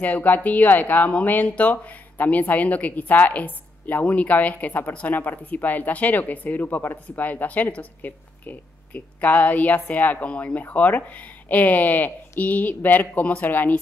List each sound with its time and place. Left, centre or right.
0.0 s speech: left